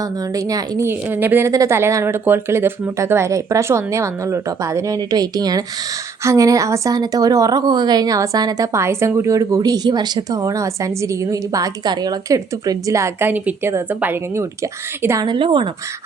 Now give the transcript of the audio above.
വന്നുകൊണ്ട് ഇനി നബിദിനത്തിന്റെ തലേന്നാണ് ഇവിടെ കോൽക്കളി ദഫ്മുട്ടൊക്കെ വരിക. ഇപ്രാവശ്യം ഒന്നേ വന്നുള്ളൂ കേട്ടോ. അപ്പോൾ അതിന് വേണ്ടിയിട്ട് വെയിറ്റിംഗ് ആണ്. അങ്ങനെ അവസാനത്തെ ഒരു ഉറക്കമൊക്കെ കഴിഞ്ഞ് അവസാനത്തെ പായസം കൂടിയോട് കൂടി ഈ വർഷത്തെ ഓണം അവസാനിച്ചിരിക്കുന്നു. ഇനി ബാക്കി കറികളൊക്കെ എടുത്ത് ഫ്രിഡ്ജിലാക്കുക. ഇനി പിറ്റേ ദിവസം പഴങ്കഞ്ഞി കുടിക്കുക. ഇതാണല്ലോ ഓണം.